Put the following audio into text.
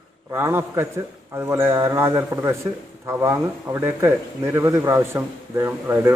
Rann of Kutch, അതുപോലെ അരുണാചൽ പ്രദേശ്, തവാങ്, അവിടെയൊക്കെ നിരവധി പ്രാവശ്യം അദ്ദേഹം റൈഡുകൾ.